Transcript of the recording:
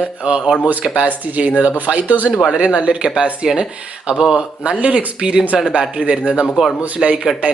Almost capacity ചെയ്യുന്നത്. അപ്പോൾ 5000 വളരെ നല്ലൊരു കപ്പാസിറ്റിയാണ്. അപ്പോൾ നല്ലൊരു എക്സ്പീരിയൻസ് ആണ് ബാറ്ററി തരുന്നത്. നമുക്ക് ഓൾമോസ്റ്റ് ലൈക്ക് 10